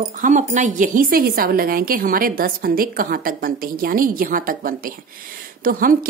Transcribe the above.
हम अपना यहीं से हिसाब लगाएंगे हमारे 10 फंदे कहाँ तक बनते हैं, यानी यहाँ तक बनते हैं। तो हम